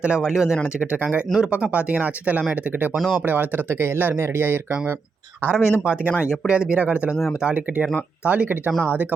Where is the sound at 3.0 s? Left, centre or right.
Centre.